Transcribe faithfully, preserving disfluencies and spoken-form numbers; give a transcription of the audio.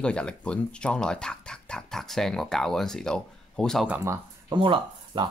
個日曆盤裝落去，嗒嗒嗒嗒聲，我校嗰陣時都好手感啊！咁好啦，嗱。